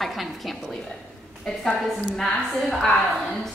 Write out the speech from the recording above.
I kind of can't believe it. It's got this massive island.